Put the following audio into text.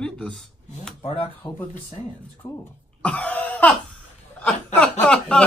Need this. Yeah, Bardock, Hope of the Sands. Cool.